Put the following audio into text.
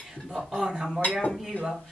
Bo ona, moja miła,